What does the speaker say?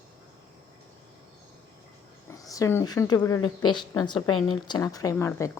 ಶುಂಠಿ ಬೆಳ್ಳುಳ್ಳಿ ಪೇಸ್ಟ್ ಒಂದು ಸ್ವಲ್ಪ ಎಣ್ಣೆಲಿ ಚೆನ್ನಾಗಿ ಫ್ರೈ ಮಾಡಬೇಕು.